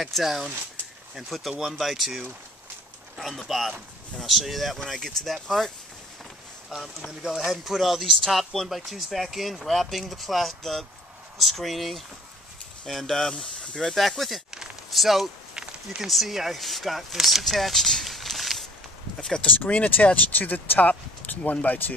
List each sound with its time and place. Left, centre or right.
0.0 s speech: centre
7.1 s speech: centre
15.5 s a sound: centre
16.0 s speech: centre
19.4 s speech: left